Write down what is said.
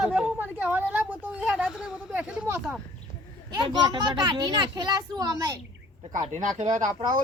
તમે હું મને કહેવા એટલે હું તો હેડા જ નહીં, હું તો બેઠેલી મોસમ. એ ગામમાં કાઢી નાખેલા શું અમે. તે કાઢી નાખેલો હોય તો આપણા.